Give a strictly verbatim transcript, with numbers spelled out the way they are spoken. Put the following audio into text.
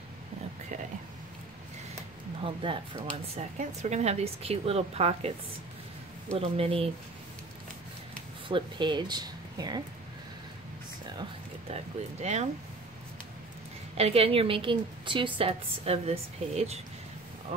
Okay, and hold that for one second. So we're gonna have these cute little pockets, little mini flip page here. So get that glued down. And again, you're making two sets of this page.